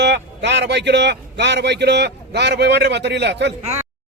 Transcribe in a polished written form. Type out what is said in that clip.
10 रुपये किलो, 10 रुपये किलो, 10 रुपये मांडरे म्हातारीला चल.